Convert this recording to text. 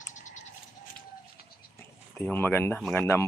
Ito yung maganda. Maganda ang